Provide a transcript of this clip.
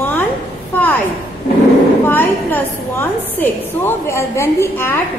1, 5. 5 plus 1, 6. So when we add